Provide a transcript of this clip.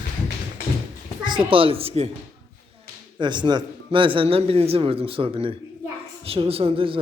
Supalitski. Əsnət. Mən səndən birinci vurdum sobini. Yes. İşığı söndür.